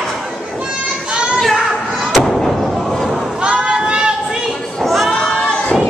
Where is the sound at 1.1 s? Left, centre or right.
Right.